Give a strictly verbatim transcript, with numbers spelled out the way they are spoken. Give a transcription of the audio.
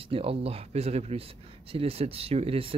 Ce n'est Allah pèserait plus, si les sept cieux et les sept